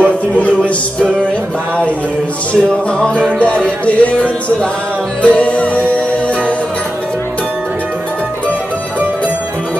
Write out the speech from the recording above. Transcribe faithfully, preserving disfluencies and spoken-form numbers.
Through the whisper in my ears, she'll haunt her daddy dear until I'm dead.